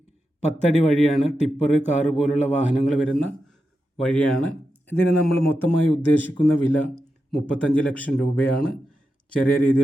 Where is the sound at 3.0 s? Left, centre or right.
Centre.